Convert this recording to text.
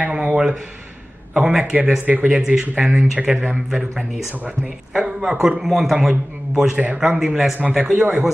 Ahol megkérdezték, hogy edzés után nincs kedvem velük menni iszogatni. Akkor mondtam, hogy bocs, de randim lesz, mondták, hogy jaj,